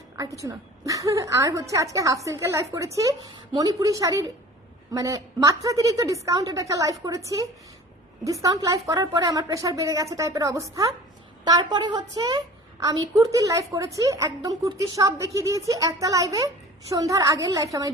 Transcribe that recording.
আর কিছু না। আর হচ্ছে আজকে হাফ সিল্কের লাইভ করেছি, মণিপুরি শাড়ির মানে মাত্রাতিরিক্ত ডিসকাউন্টেড একটা লাইভ করেছি। ডিসকাউন্ট লাইভ করার পরে আমার প্রেশার বেড়ে গেছে টাইপের অবস্থা। তারপরে হচ্ছে আমি কুর্তির লাইভ করেছি, একদম কুর্তির সব দেখিয়ে দিয়েছি একটা লাইভে, সন্ধ্যার আগের লাইভটা মানে।